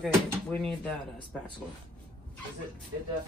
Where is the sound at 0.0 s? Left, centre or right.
Centre.